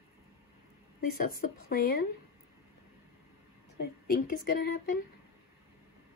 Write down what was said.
At least that's the plan. That's what I think is gonna happen.